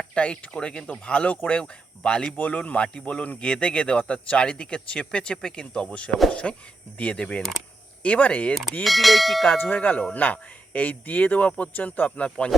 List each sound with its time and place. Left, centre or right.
0.0 s speech: centre
8.8 s speech: centre
9.6 s speech: left